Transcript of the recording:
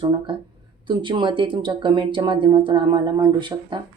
नका. तुमची मते तुमच्या कमेंटच्या माध्यमातून आम्हाला मांडू शकता.